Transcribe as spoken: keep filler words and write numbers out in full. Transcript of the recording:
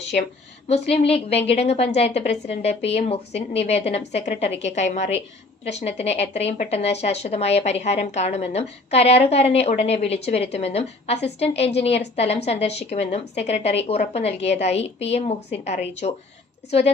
ആവശ്യം. മുസ്ലിം league Venkitangu panchayat president P M Muhsin നിവേദനം സെക്രട്ടറിക്ക് കൈമാറി. പ്രശ്നത്തിന് എത്രയും പെട്ടെന്ന് ശാശ്വതമായ പരിഹാരം കാണുമെന്നും കരാറുകാരനെ ഉടനെ വിളിച്ചു വരുത്തുമെന്നും അസിസ്റ്റന്റ് എഞ്ചിനീയർ സ്ഥലം സന്ദർശിക്കുമെന്നും സെക്രട്ടറി ഉറപ്പു നൽകിയതായി പി എം മുഹ്സിൻ അറിയിച്ചു. സ്വതന്ത്ര.